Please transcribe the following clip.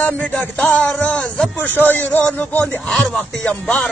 مې ډاکتر، زه په شاعرانو باندې هر وخت یم بار.